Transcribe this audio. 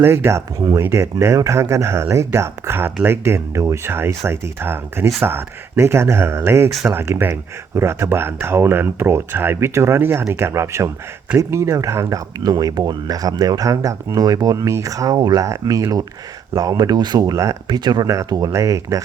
เลขดับหวยเด็ดแนวทางการหาเลขดับคัดเลขเด่นโดยใช้สถิติทางคณิตศาสตร์ ในการหาเลขสลากกินแบ่งรัฐบาลเท่านั้นโปรดใช้วิจารณญาณในการรับชม คลิปนี้แนวทางดับหน่วยบนนะครับ แนวทางดับหน่วยบนมีเข้าและมีหลุด ลองมาดูสูตรและพิจารณาตัวเลขนะ